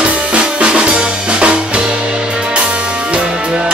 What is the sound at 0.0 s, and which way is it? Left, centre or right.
Drum kit, right.